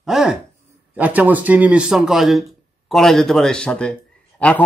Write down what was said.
হ্যাঁ, 1 চামচ চিনি মিশ্রণ করা যেতে পারে এর সাথে। এখন।